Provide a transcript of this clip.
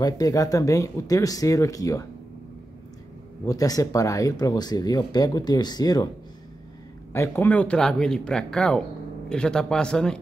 Vai pegar também o terceiro aqui, ó. Vou até separar ele pra você ver, ó. Pega o terceiro, ó. Aí como eu trago ele pra cá, ó, ele já tá passando.